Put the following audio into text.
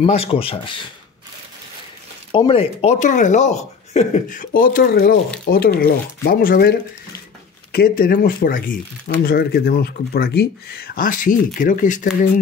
Más cosas. Hombre, otro reloj. Otro reloj, otro reloj. Vamos a ver qué tenemos por aquí. Vamos a ver qué tenemos por aquí. Ah, sí, creo que este era un